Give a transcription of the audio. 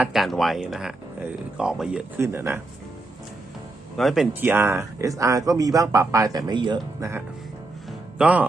ดการไว้นะฮะเออก็ออกมาเยอะขึ้นนะ น้อยเป็น TR SR ก็มีบ้างปะปลายแต่ไม่เยอะนะฮะ ก็